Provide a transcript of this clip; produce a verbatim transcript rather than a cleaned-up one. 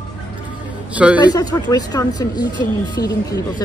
So I suppose that's what restaurants and eating and feeding people.